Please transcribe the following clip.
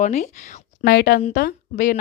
Night అంతా.